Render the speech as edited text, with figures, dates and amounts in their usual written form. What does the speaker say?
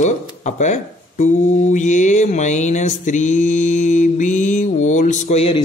அப்போ 2a minus 3b whole square.